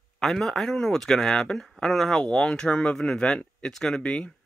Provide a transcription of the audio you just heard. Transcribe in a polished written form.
I don't know what's going to happen. I don't know how long-term of an event it's going to be.